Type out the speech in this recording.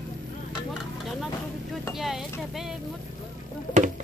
Mất cho nó chua chua chia ấy, cho bé mất.